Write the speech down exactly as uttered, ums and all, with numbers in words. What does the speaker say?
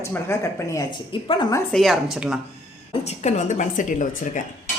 பச்சை மிளகாய் கட் பண்ணியாச்சு. இப்போ நம்ம செய்ய ஆரம்பிச்சிடலாம். சிக்கன் வந்து மண் சட்டியில் வச்சுருக்கேன்.